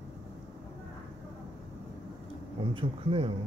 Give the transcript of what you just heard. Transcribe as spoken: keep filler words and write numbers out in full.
엄청 크네요.